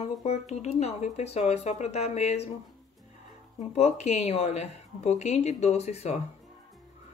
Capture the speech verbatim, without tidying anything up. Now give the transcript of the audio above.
Não vou pôr tudo não, viu, pessoal? É só pra dar mesmo um pouquinho, olha. Um pouquinho de doce só.